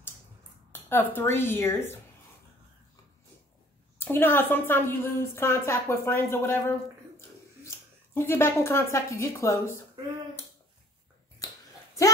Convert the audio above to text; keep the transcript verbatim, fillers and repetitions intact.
Of three years. You know how sometimes you lose contact with friends or whatever? You get back in contact, you get close. Tell